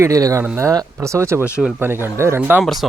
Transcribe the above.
വീഡിയോയിൽ കാണുന്ന പ്രസവിച്ച പശു വിൽപ്പനയ്ക്കുണ്ട്. രണ്ടാം പ്രസവം.